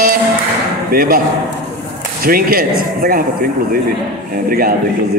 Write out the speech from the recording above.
Beba. Drink it. Essa garrafa é tua, inclusive. É, obrigado, inclusive.